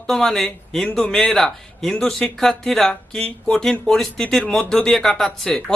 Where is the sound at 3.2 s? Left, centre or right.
Left.